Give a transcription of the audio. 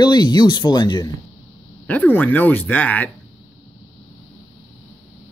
Really useful engine. Everyone knows that.